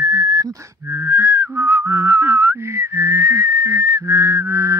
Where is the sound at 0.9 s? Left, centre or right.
Right.